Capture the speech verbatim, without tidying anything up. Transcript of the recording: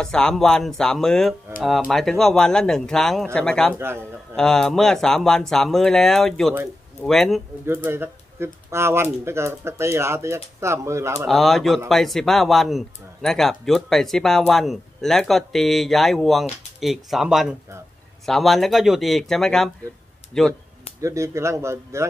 สามวันสามมื้อเอ่อหมายถึงว่าวันละหนึ่งครั้งใช่ไหมครับ เอ่อเมื่อสามวันสามมื้อแล้วหยุดเว้น หยุดไปสักสิบห้าวันตั้งแต่ตั้งแต่ลาตีสามมือลา เอ่อหยุดไปสิบห้าวันนะครับหยุดไปสิบห้าวัน แล้วก็ตีย้ายห่วงอีกสามวัน สามวันแล้วก็หยุดอีกใช่ไหมครับ หยุด หยุดอีกทีหลังทีหลัง